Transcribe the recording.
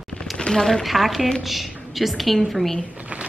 Another package just came for me.